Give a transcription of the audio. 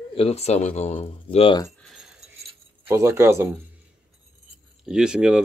Этот самый, по-моему. Да. По заказам. Если мне надо.